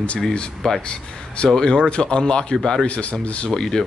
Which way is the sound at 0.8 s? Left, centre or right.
Left.